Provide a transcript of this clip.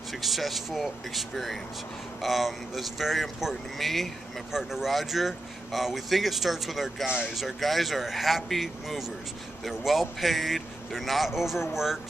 Successful experience. That's very important to me and my partner Roger. We think it starts with our guys. Our guys are happy movers. They're well paid. They're not overworked.